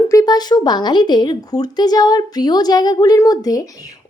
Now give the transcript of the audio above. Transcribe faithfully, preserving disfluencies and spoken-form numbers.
পিপাসু বাঙালিদের ঘুরতে যাওয়ার প্রিয় জায়গাগুলির মধ্যে।